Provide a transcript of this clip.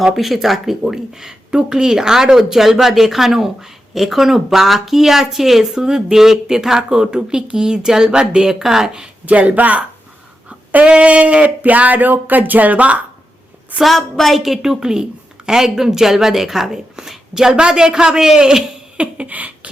অফিসে চাকরি করি। টুকলির আরও জলবা দেখানো এখনো বাকি আছে, শুধু দেখতে থাকো টুকলি কি জলবা দেখায়। জলবা, এ প্যারো কা জলবা, সবাইকে টুকলি একদম জলবা দেখাবে, জলবা দেখাবে।